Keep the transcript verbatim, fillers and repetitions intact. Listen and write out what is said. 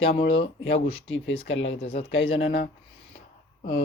त्यामुळं ह्या गोष्टी फेस करायला लागत असतात. काही जणांना.